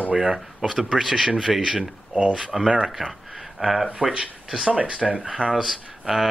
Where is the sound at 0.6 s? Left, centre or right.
Centre.